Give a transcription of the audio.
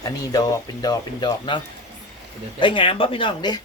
อันนี้ดอกเป็นดอกเป็นดอกเนาะ เอ้ยงามป่ะพี่น้องเด้